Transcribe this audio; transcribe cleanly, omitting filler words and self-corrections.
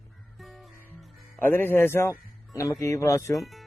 അതിനുശേഷം നമുക്ക് ഈ പ്രാവശ്യം